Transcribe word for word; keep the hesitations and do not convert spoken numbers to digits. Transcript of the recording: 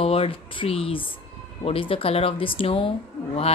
Trees. What is the color of the snow? White.